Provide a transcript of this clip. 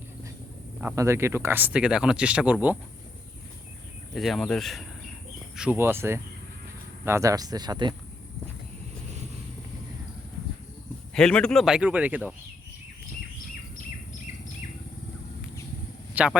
আপনাদেরকে একটু কাছ থেকে দেখানোর চেষ্টা করব। এই যে আমাদের শুভ আছে, রাজা আসছে সাথে। হেলমেটগুলো বাইকের উপরে রেখে দাও। চাপা।